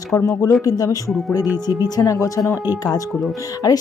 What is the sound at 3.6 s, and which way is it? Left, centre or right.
Speech, left.